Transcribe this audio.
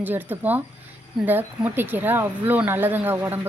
எடுத்துப்போம். இந்த குமுட்டிக்கீரை அவ்வளோ நல்லதுங்க உடம்புக்கு.